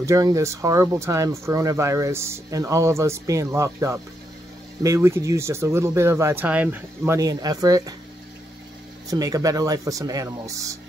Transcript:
During this horrible time of coronavirus and all of us being locked up, maybe we could use just a little bit of our time, money, and effort to make a better life for some animals.